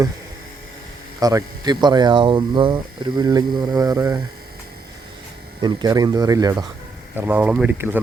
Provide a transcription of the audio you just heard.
Correct പറയാവുന്ന ഒരു building എന്ന് പറഞ്ഞാൽ വേറെ എനിക്കറിയുന്നത് വേറെ ഇല്ല കേട്ടോ. എറണാകുളം മെഡിക്കൽ.